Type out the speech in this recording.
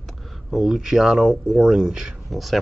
Luciano Orange, little San